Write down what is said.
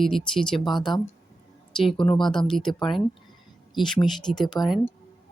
দিয়ে দিচ্ছি যে বাদাম, যে কোনো বাদাম দিতে পারেন, কিশমিশ দিতে পারেন।